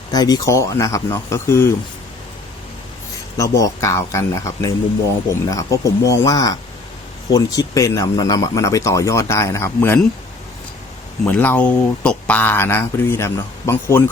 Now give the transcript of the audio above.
ได้วิเคราะห์นะครับเนาะก็คือ เราบอกกล่าวกันนะครับ ในมุมมองผมนะครับ เพราะผมมองว่า คนคิดเป็นนะมันเอาไปต่อยอดได้นะครับ เหมือนเราตกปลานะพี่พี่ดำเนาะบางคน